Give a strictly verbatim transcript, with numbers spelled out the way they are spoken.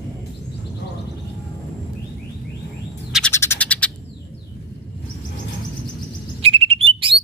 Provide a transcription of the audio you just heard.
(no speech)